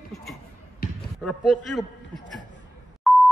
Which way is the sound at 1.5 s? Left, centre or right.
Centre.